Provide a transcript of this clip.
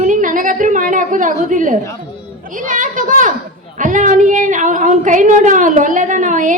ಇವನಿಗೆ ನನಗತ್ರು ಮಾಡಿ ಹಾಕೋದು ಆಗುದಿಲ್ಲ. ಇಲ್ಲ ತಗೋ. ಅಲ್ಲ, ಅವನಿಗೆ ಅವನ ಕೈ ನೋಡು, ಲೊಲ್ಲದ ನಾವ.